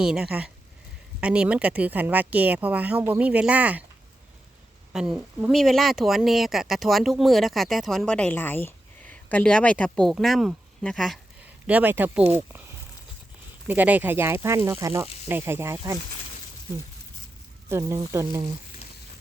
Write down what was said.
นี่นะคะ อันนี้มันก็ถือขันว่าแก่เพราะว่าเฮาบ่มีเวลา อันบ่มีเวลาถอนแหน่ก็ถอนทุกมื้อนะคะแต่ถอนบ่ได้หลาย ก็เหลือไว้ถ้าปลูกน้ำนะคะ เหลือไว้ถ้าปลูก นี่ก็ได้ขยายพันธุ์เนาะค่ะเนาะได้ขยายพันธุ์ ต้นหนึ่งต้นหนึ่ง